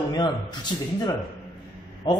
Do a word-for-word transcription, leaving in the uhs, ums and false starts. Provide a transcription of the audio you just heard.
보면 붙일 때 힘들어요.